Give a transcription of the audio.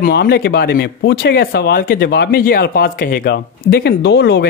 मामले के बारे में पूछे गए सवाल के जवाब में ये अल्फाज कहेगा। देखें, दो लोग।